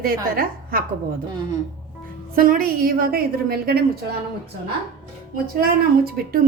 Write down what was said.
ಇದೇ ಥರ ಹಾಕೋಬಹುದು. ಸೊ ನೋಡಿ, ಇವಾಗ ಇದ್ರ ಮೇಲ್ಗಡೆ ಮುಚ್ಚಳನ ಮುಚ್ಚೋಣ. ಮುಚ್ಚಳನ ಮುಚ್ಚಿಬಿಟ್ಟು.